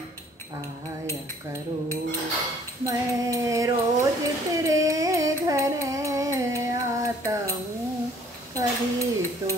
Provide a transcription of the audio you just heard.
आया करो। मैं रोज तेरे घर आता हूँ, कभी तुम।